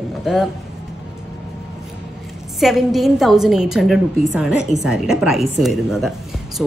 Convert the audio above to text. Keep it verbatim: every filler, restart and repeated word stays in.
Seventeen thousand eight hundred റുപ്പീസാണ് ഈ സാരിയുടെ പ്രൈസ് വരുന്നത്. സോ.